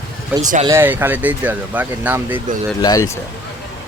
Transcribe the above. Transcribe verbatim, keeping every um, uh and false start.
પૈસા લે એ ખાલી દઈ દેજો, બાકી નામ દઈ દેજો એટલે હાલશે.